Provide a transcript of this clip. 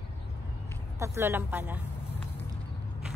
Tatlo lang pala.